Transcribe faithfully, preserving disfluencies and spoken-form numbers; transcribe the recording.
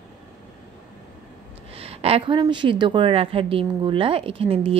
এখন আমি সিদ্ধ করে রাখা ডিমগুলা এখানে দিয়ে।